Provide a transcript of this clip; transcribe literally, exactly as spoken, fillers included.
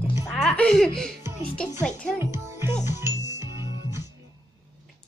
That. Just wait till it gets.